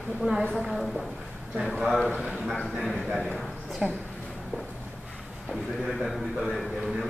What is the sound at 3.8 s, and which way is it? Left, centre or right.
Speech, centre.